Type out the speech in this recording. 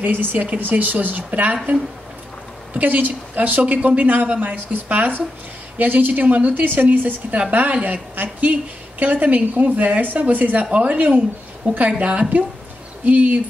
Em vez de ser aqueles rechauds de prata, porque a gente achou que combinava mais com o espaço. E a gente tem uma nutricionista que trabalha aqui, que ela também conversa, vocês olham o cardápio e